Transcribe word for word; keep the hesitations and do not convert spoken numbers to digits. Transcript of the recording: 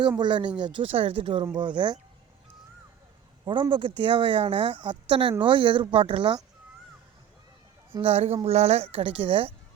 அருகம்புல்லை நீங்கள் ஜூஸாக எடுத்துகிட்டு வரும்போது உடம்புக்கு தேவையான அத்தனை நோய் எதிர்ப்பாற்றலும் இந்த அருகம்புல்லால் கிடைக்கிது.